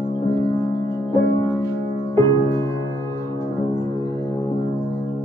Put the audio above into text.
(no speech)